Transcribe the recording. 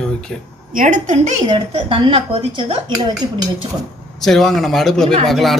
Okay. எடுத்துட்டு இதை எடுத்து நல்லா கொதிச்சதும் இதை வச்சு இப்படி வச்சுக்கணும். சரி வாங்க நம்ம அடுப்பில் போய் பார்க்கலாம்.